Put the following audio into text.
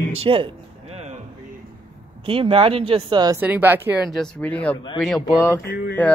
Shit. Yeah. Can you imagine just sitting back here and just reading a book? Yeah.